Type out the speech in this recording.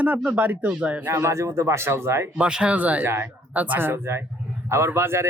না আপনার বাড়িতেও যায়? না, মাঝে মধ্যে বাসাও যায়। বাসায়ও যায়। যায়। আচ্ছা। বাসাও যায়, আবার বাজারে।